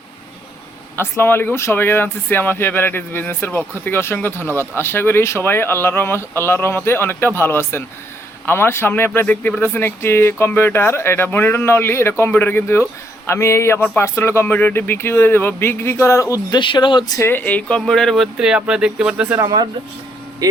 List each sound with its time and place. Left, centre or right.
0.9 s speech: left
16.5 s speech: left
17.2 s speech: left
17.4 s speech: centre
17.7 s speech: centre
18.3 s speech: centre